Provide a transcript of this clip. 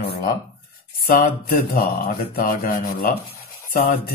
സാധ്യത, അകത്താകാനുള്ള സാധ്യത.